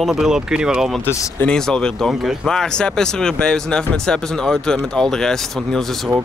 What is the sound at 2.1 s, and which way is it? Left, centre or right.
Speech, centre.